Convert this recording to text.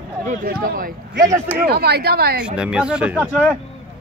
Rudy, dawaj. Jedziesz ty! Dawaj, dawaj! Przynajmniej jest trzeźwy.